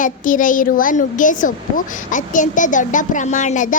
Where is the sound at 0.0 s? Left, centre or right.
Left.